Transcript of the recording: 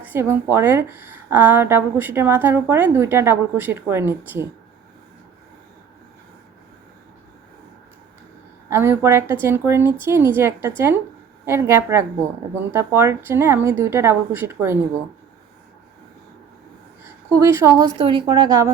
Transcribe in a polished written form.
এবং পরের ডাবল ক্রোশেটের মাথার উপরে দুইটা ডাবল ক্রোশেট করে নিচ্ছি। আমি উপরে একটা চেন করে নিচ্ছি, নিচে একটা চেন এর গ্যাপ রাখবো এবং তার পরের চেনে আমি দুইটা ডাবল ক্রোশেট করে নিব। খুবই সহজ তৈরি করা। গা।